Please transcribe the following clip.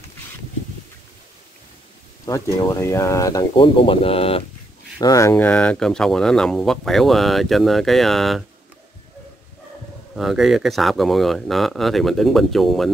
Nó chiều thì đàn cuốn của mình nó ăn cơm xong rồi nó nằm vắt phẻo trên cái sạp rồi mọi người. Đó thì mình đứng bên chuồng mình.